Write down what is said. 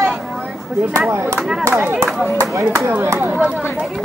Good play. Good play. Way to field, Adrian.